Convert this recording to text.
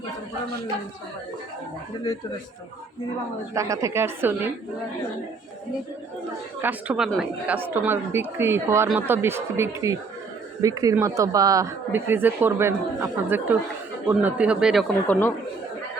টাকা থেকে আসছে উনি। কাস্টমার নাই, কাস্টমার বিক্রি হওয়ার মতো, বিক্রির মতো বা বিক্রি যে করবেন আপনার যে একটু উন্নতি হবে এরকম কোনো।